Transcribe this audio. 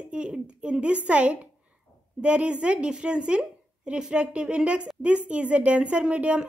In this side there is a difference in refractive index. This is a denser medium.